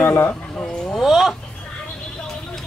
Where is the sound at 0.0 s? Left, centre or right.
Left.